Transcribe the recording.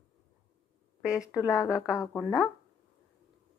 పేస్టులాగా కాకుండా.